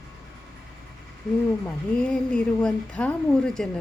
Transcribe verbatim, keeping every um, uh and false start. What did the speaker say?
ನೀವು ಮನೆಯಲ್ಲಿರುವಂಥ ಮೂರು ಜನ.